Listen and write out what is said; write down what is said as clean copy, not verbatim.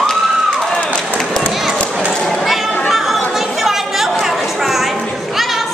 Now, not only do I know how to drive, I also